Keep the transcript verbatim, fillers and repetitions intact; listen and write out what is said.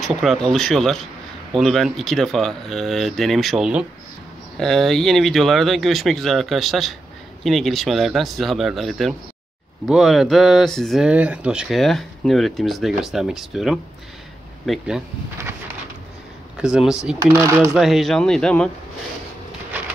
Çok rahat alışıyorlar. Onu ben iki defa e, denemiş oldum. E, yeni videolarda görüşmek üzere arkadaşlar. Yine gelişmelerden size haberdar ederim. Bu arada size Doçka'ya ne öğrettiğimizi de göstermek istiyorum. Bekle. Kızımız ilk günler biraz daha heyecanlıydı ama.